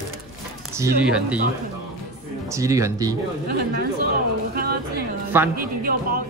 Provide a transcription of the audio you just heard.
几率很低，几率很低。很难说，我看到之前有人翻一比6包。